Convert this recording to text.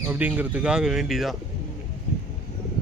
அப்படிங்கிறதுக்காக வேண்டிதான்.